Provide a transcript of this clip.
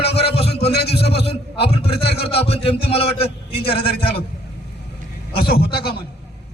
आठवडाभरापासून, 15 दिवसापासून आपण प्रचार करतो. आपण जेमतेम मला वाटतं 3-4 हजार चालत असं होता का म्हणे.